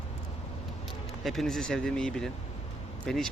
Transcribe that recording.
Hepinizi sevdiğimi iyi bilin. Beni hiç